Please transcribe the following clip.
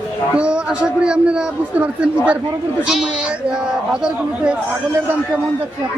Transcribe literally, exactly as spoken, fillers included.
তো আশা করি আপনারা বুঝতে পারছেন ঈদের পরবর্তী সময়ে আহ, বাজারগুলোতে ছাগলের দাম কেমন যাচ্ছে।